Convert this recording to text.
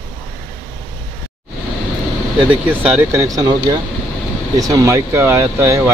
ये देखिए सारे कनेक्शन हो गया। इसमें माइक का आता है।